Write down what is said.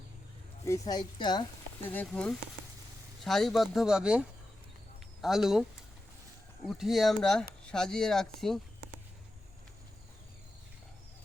এই সাইডটাতে দেখুন, সারিবদ্ধভাবে আলু উঠিয়ে আমরা সাজিয়ে রাখছি।